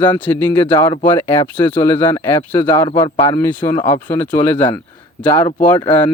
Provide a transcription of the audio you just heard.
যান, সেটিংয়ে যাওয়ার পর অ্যাপসে চলে যান। অ্যাপসে যাওয়ার পর পারমিশন অপশনে চলে যান। যাওয়ার পর।